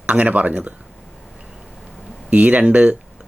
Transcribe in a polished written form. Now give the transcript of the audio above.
അങ്ങനെ പറഞ്ഞത്. ഈ രണ്ട്